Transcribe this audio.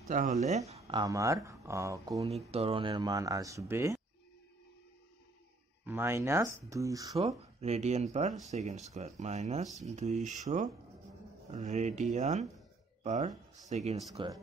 তাহলে আমার কৌণিক ত্বরণের মান আসবে -200 radian per second square, -200 radian per second square.